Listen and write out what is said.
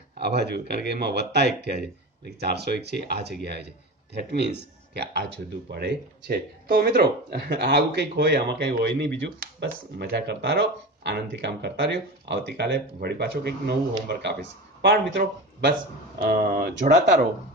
આ બાજુ, કારણ કે એમાં વત્તા એક થયા છે, એટલે 401 છે આ જગ્યાએ છે. That means કે આ જુદું પડે છે. તો મિત્રો, આવું કંઈક હોય, આમાં કંઈ હોય નહીં બીજું. બસ મજા કરતા રહો, આનંદથી કામ કરતા રહ્યો. આવતીકાલે વળી પાછો કંઈક નવું હોમવર્ક આપીશ. પણ મિત્રો, બસ જોડાતા રહો.